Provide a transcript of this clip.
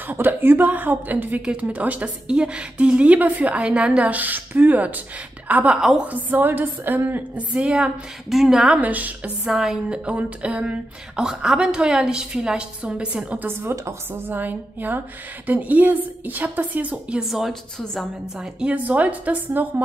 Oder überhaupt entwickelt mit euch, dass ihr die Liebe füreinander spürt. Aber auch soll das sehr dynamisch sein und auch abenteuerlich vielleicht so ein bisschen. Und das wird auch so sein, ja. Denn ihr, ich habe das hier so, ihr sollt zusammen sein. Ihr sollt das nochmal.